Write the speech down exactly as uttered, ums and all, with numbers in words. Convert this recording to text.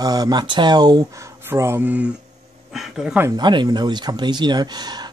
uh, Mattel, from I can't even, I don't even know all these companies, you know.